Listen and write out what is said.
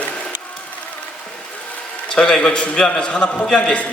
저희가 이걸 준비하면서 하나 포기한 게 있습니다.